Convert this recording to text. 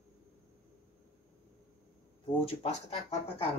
O ovo de Páscoa tá caro pra caramba.